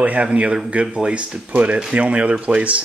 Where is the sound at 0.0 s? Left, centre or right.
Right.